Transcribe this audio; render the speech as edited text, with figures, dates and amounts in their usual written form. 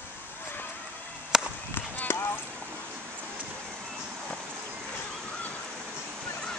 Out.